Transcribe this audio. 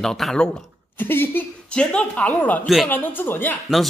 到大漏了。这一捡到大漏了，你看看能值多少钱？能。